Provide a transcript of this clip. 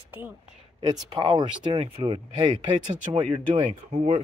Stink. It's power steering fluid. Hey, pay attention to what you're doing.